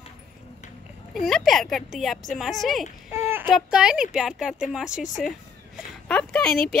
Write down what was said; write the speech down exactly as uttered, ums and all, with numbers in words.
इतना प्यार करती है आपसे मासी, तो आप काहे नहीं प्यार करते मासी से? आप काहे नहीं प्यार?